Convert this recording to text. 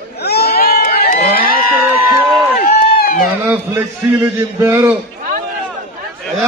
రాత్రి వచ్చి మన ఫ్లెక్సీలు చింపారు.